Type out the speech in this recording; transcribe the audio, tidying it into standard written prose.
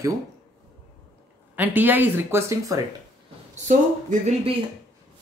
Queue and TI is requesting for it. So we will be